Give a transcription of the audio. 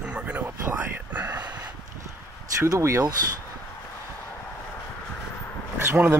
And we're going to apply it to the wheels. Because one of the